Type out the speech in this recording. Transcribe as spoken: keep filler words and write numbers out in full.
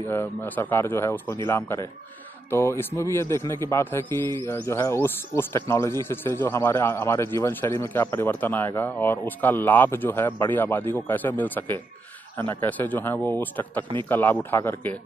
सरकार जो है उसको नीलाम करे। तो इसमें भी ये देखने की बात है कि जो है उस उस टेक्नोलॉजी से जो हमारे हमारे जीवन शैली में क्या परिवर्तन आएगा और उसका लाभ जो है बड़ी आबादी को कैसे मिल सके, है ना, कैसे जो है वो उस तकनीक का लाभ उठा करके।